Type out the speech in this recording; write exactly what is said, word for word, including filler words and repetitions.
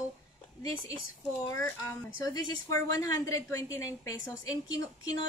This is for, um, so this is for one hundred twenty-nine pesos and kino, kino